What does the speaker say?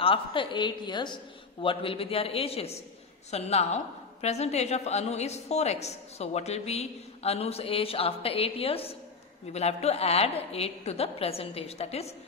After 8 years, what will be their ages? So now, present age of Anu is 4x. So what will be Anu's age after 8 years? We will have to add 8 to the present age, that is